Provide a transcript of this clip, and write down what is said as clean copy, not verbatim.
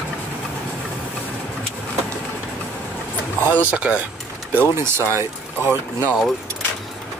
Oh, it looks like a building site. Oh, no.